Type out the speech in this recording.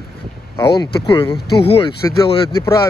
А он такой, ну, тугой, все делает неправильно.